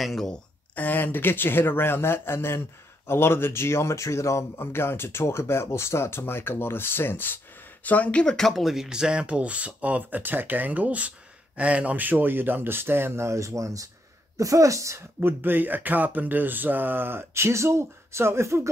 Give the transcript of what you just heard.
Angle, and to get your head around that, and then a lot of the geometry that I'm going to talk about will start to make a lot of sense. So I can give a couple of examples of attack angles, and I'm sure you'd understand those ones. The first would be a carpenter's chisel. So if we've got